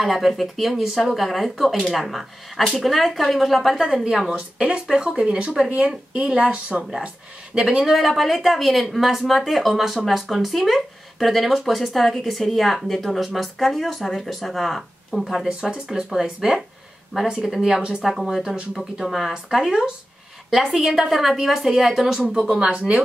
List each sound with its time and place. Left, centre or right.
0.0 s speech: centre
3.8 s speech: centre
15.6 s speech: centre
22.5 s speech: right